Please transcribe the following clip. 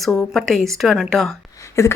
Super ടേസ്റ്റുമാണ് കേട്ടോ. ഇത്.